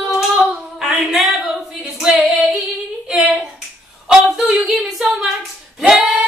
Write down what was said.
I never feel this way, yeah. Although you give me so much.